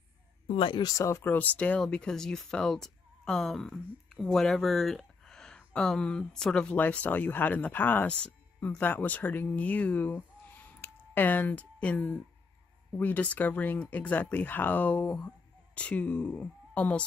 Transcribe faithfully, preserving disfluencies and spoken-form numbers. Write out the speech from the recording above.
Let yourself grow stale because you felt um, whatever um, sort of lifestyle you had in the past that was hurting you, and in rediscovering exactly how to almost.